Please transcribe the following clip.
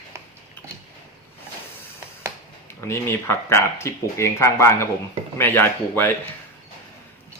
อันนี้มีผักกาดที่ปลูกเองข้างบ้านครับผม แม่ยายปลูกไว้